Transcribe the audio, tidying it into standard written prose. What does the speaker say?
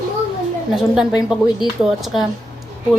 Nasundan pa yung pag-uwi dito at saka.